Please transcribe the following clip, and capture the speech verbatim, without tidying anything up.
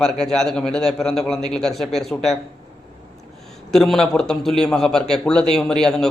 பார்க்க, ஜாதகம் எழுத, பிறந்த குழந்தைகளுக்கு அரிச பேர் சூட்ட, திருமண பொருத்தம் துல்லியமாக பார்க்க, குல தெய்வம் அறியாதவங்க.